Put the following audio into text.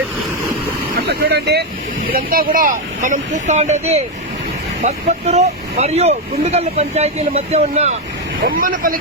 అట్లా చూడండి, ఇదంతా కూడా మనం చూస్తా ఉండేది బస్పత్తూరు మరియు గుండుగల్లు పంచాయతీల మధ్య ఉన్న బొమ్మనపల్లి.